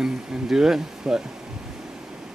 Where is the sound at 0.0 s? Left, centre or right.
Centre.